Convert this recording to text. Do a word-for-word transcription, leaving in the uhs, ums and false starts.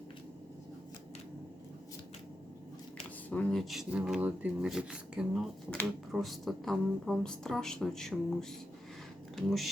Сонячне Володимирівське. Ну, ви просто там, вам страшно чомусь, тому що.